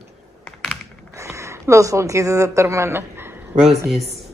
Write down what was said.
Los phone cases de tu hermana. Roses.